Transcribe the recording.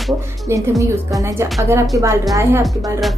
आपको लेंथ में यूज़ करना है। अगर आपके बाल ड्राई है, आपके बाल रफ।